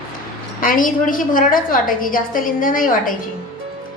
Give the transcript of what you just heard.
आणि थोडीशी भरडच वाटायची, जास्त लिंद नाही वाटायची.